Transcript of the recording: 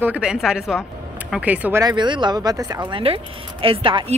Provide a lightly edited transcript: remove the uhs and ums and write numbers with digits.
Look at the inside as well. Okay, so what I really love about this Outlander is that